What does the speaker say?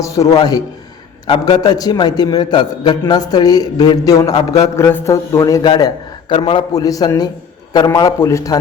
सुरू आहे. अपघाताची माहिती मिळताच घटनास्थळी भेट देऊन अपघातग्रस्त दोन्ही गाड्या करमाळा पोलिसांनी करमाळा पोलीस ठाणे.